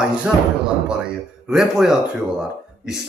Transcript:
Faize atıyorlar parayı. Repoya atıyorlar.